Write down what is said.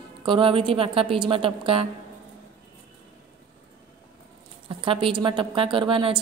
કરો આવી રીતે આખા પેજમાં ટપકા, આખા પેજમાં ટપકા કરવાના છે.